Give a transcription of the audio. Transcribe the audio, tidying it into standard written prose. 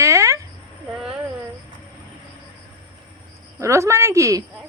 রোজ মানে কি?